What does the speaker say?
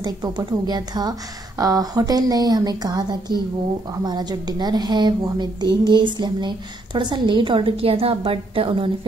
एक पोपट हो गया था। होटल ने हमें कहा था कि वो हमारा जो डिनर है वो हमें देंगे, इसलिए हमने थोड़ा सा लेट ऑर्डर किया था, बट उन्होंने फिर।